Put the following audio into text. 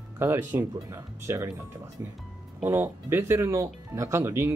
かなりシンプルな仕上がりになってますね。このベゼルの中のリン